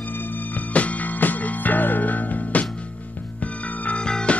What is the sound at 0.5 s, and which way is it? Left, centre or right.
Music, left.